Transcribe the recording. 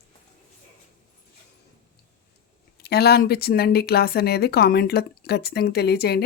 ఎలా అనిపించిందండి క్లాస్ అనేది కామెంట్లో ఖచ్చితంగా తెలియజేయండి.